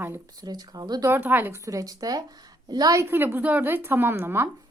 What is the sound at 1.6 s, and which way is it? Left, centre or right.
A woman's voice, right.